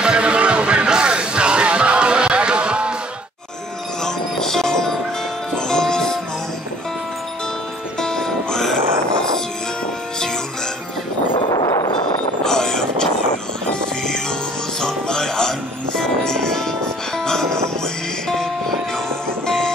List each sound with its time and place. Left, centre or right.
0.0 s music: right
4.0 s music: centre
8.0 s music: centre
12.4 s vehicle: centre
14.8 s music: centre